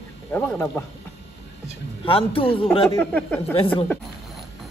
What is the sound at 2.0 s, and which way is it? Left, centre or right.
Speech, centre.